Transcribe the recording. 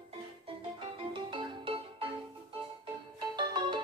(no speech)